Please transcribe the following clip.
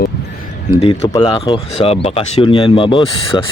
Dito pala ako sa bakasyon ngayon, mga boss, sa